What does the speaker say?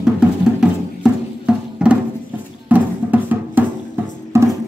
(no speech)